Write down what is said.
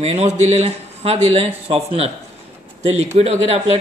Main wash दिलेला आहे, हा दिला आहे सॉफ्टनर. ते लिक्विड वगैरे आपल्या.